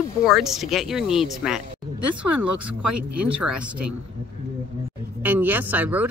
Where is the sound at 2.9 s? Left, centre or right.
Right.